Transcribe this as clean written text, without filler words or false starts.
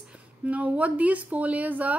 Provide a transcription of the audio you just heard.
Now what these 4 layers are?